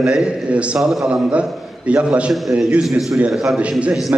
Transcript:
Derneği sağlık alanında yaklaşık 100 bin Suriyeli kardeşimize hizmet.